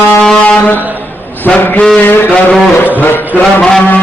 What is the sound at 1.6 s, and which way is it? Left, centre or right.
Music, left.